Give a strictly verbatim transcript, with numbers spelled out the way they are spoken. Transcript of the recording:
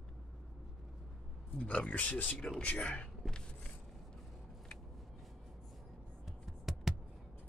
You love your sissy, don't you?